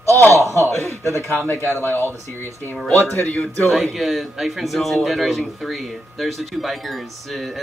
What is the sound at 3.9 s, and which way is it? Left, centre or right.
Speech, centre.